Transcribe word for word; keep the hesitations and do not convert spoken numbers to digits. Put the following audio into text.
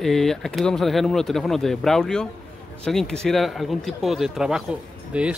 Eh, aquí les vamos a dejar el número de teléfono de Braulio. Si alguien quisiera algún tipo de trabajo de